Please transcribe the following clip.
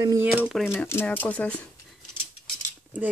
De miedo porque me da cosas de